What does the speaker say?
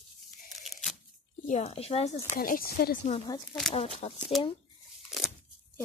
Ja, ich weiß, es ist kein echtes Pferd, es ist nur ein Holzpferd, aber trotzdem.